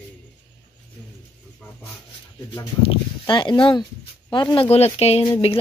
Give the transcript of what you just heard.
Yung magpapahatid lang ba? Nong, parang nagulat kayo na bigla.